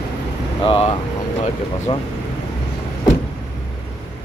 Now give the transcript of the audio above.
Vamos a ver qué pasó.